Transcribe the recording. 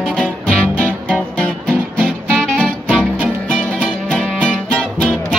(no speech)